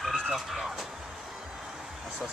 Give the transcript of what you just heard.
Let us talk about.